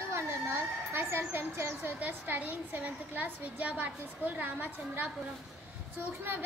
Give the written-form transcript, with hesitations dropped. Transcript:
One and all, myself M. Charan Sweta, studying 7th class, Vidya Bharati School, Ramachandrapuram. సూక్ష్మ.